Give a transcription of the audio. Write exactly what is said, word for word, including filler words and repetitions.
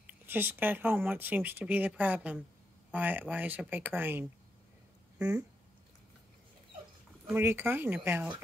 Just got home. What seems to be the problem? Why, why is everybody crying? Hmm? What are you crying about?